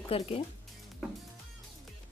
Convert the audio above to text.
करके।